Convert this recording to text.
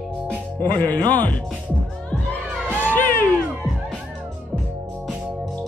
Oi, oi, oi.